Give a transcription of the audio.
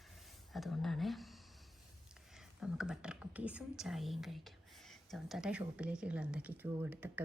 അതുകൊണ്ടാണ്. നമുക്ക് ബട്ടർ കുക്കീസും ചായയും കഴിക്കാം. ജോൺചേട്ടാ ഷോപ്പിലേക്കുള്ള എന്തൊക്കെയൊക്കെയോ എടുത്തൊക്കെ.